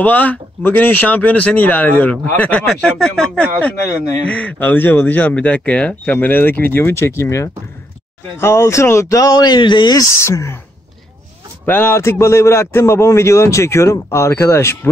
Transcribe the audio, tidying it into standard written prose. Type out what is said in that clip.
Baba, bugünün şampiyonu seni ilan ediyorum. Abi tamam, şampiyon al şunları elinden ya. Alacağım bir dakika ya. Kameradaki videomu çekeyim ya. Altınoluk'ta 10 Eylül'deyiz. Ben artık balığı bıraktım. Babamın videolarını çekiyorum. Arkadaş bu